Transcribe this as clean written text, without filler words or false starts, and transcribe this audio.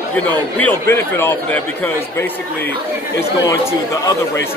You know, we don't benefit off of that because basically it's going to the other races.